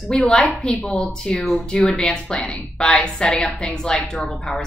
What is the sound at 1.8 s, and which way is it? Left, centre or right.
Speech, centre.